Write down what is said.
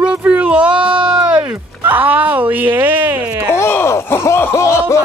Run for your life! Oh, yeah. Oh, Oh